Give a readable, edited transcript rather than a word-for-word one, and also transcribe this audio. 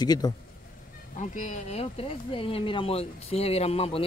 Chiquito. Aunque ellos tres se miran, sí se vieran más bonitos.